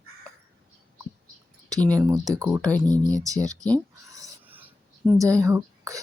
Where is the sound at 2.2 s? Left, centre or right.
Centre.